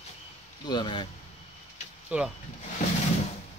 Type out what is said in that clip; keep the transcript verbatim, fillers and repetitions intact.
录了没？录了。